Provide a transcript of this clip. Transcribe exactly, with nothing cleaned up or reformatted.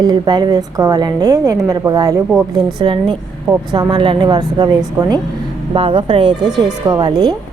వెల్లుల్లిపాయలు వేసుకోవాలండి. ఎండుమిరపకాయలు, పోపు దినుసులన్నీ, పోపు సామాన్లు అన్నీ వరుసగా వేసుకొని బాగా ఫ్రై అయితే చేసుకోవాలి.